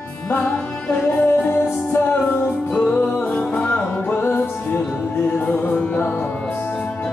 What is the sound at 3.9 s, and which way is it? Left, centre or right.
Music, left.